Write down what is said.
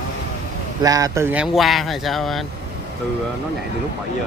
Là từ ngày hôm qua hay sao anh? Từ nó nhảy từ lúc 7 giờ.